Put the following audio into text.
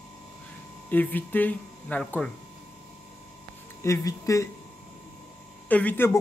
Évitez l'alcool. Évitez beaucoup.